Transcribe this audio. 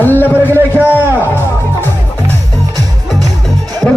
നല്ല പിറകിലേക്ക്.